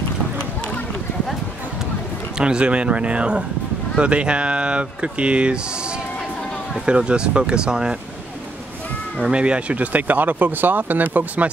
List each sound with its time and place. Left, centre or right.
2.3 s speech: centre
9.3 s speech: right